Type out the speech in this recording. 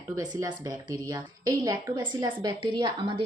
Lactobacillus bacteria. এই Lactobacillus bacteria আমাদের